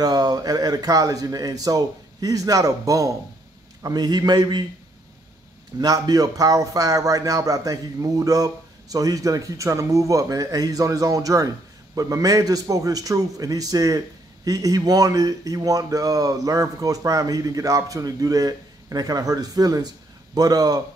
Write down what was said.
At a college, and so he's not a bum. I mean, he may not be a Power Five right now, but I think he's moved up, so he's going to keep trying to move up, and he's on his own journey. But my man just spoke his truth, and he said he wanted to learn from Coach Prime, and he didn't get the opportunity to do that, and that kind of hurt his feelings. But